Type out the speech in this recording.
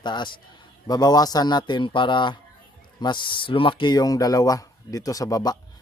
Taas. Babawasan natin para mas lumaki yung dalawa dito sa baba.